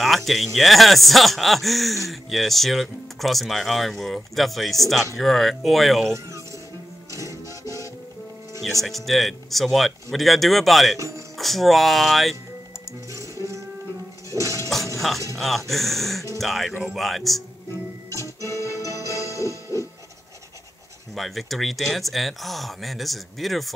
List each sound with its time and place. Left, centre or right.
0.0 s speech: centre
7.1 s music: right
8.8 s speech: centre
11.0 s speech: right
11.3 s speech: centre
13.1 s music: right
15.3 s speech: centre
18.7 s music: right
21.1 s speech: centre